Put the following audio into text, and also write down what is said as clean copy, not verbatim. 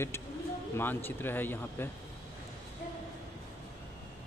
मानचित्र है यहाँ पे।